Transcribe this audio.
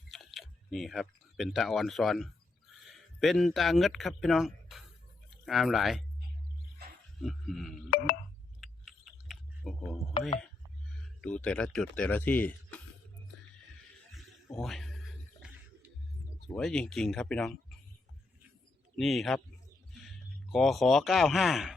นี่ครับ เป็นตาออนซอน เป็นตาเงึดครับพี่น้อง งามหลาย อื้อหือ โอ้โห ดูแต่ละจุดแต่ละที่ โอ้ย สวยจริง ๆ ครับพี่น้อง นี่ครับกข95